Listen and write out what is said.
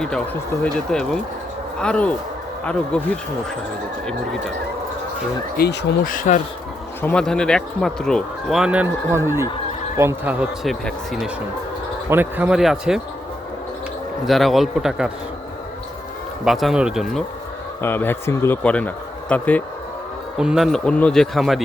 মুরগিটা অসুস্থ হয়ে যেত এবং আরও আরও গভীর সমস্যা হয়ে যেত এই মুরগিটার। এবং এই সমস্যার সমাধানের একমাত্র one and only পন্থা হচ্ছে ভ্যাকসিনেশন। অনেক খামারি আছে যারা অল্প টাকার বাঁচানোর জন্য ভ্যাকসিনগুলো করে না, তাতে অন্য যে খামারি।